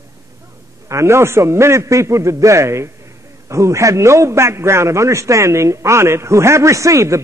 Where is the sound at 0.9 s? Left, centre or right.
Right.